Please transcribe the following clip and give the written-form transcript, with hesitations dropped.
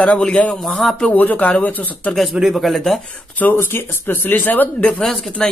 भूल गया, वहां पे वो जो कार है वो 170 का स्पीड भी पकड़ लेता है। सो उसकी स्पेशलिस्ट है, बस डिफरेंस कितना।